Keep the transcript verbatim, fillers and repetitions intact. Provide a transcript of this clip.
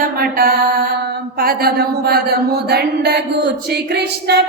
పదము పదము దండగూర్చి కృష్ణ.